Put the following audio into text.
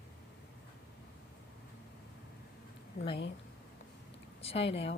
เห็นไหม ใช่แล้ว